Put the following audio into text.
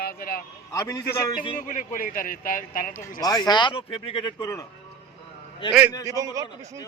আমি নিজে দাঁড়িয়েছি। ভাই, এইসব ফেব্রিকেটেড করো না। এই দীপঙ্কর, তুমি শুন।